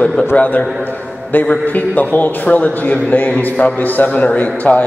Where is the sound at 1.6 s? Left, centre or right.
Left.